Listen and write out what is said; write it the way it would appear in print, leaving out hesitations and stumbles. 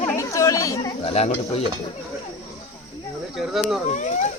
തല അങ്ങോട്ട് പോയി. ചെറുതെന്ന് പറഞ്ഞു.